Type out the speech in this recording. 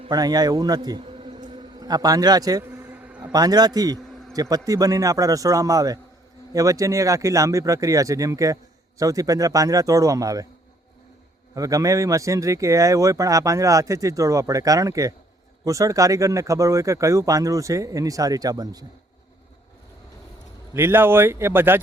પણ અહીંયા એવું નથી. આ પાંદડા છે, પાંદડાથી જે પત્તી બનીને આપણા રસોડામાં આવે એ વચ્ચેની એક આખી લાંબી પ્રક્રિયા છે. જેમ કે સૌથી પહેલાં પાંદડા તોડવામાં આવે. હવે ગમે એવી મશીનરી કે એઆઈ હોય, પણ આ પાંદડા હાથેથી જ તોડવા પડે, કારણ કે કુશળ કારીગરને ખબર હોય કે કયું પાંદડું છે એની સારી ચા બનશે. લીલા હોય એ બધા જ.